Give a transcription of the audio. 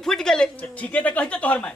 फूटि गेलै। ठीके तऽ कहै छै तोहर माय।